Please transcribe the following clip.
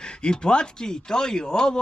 I płatki, i to, i owo.